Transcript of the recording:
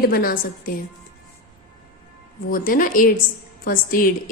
बना सकते हैं। वो होते हैं ना ads, first aid.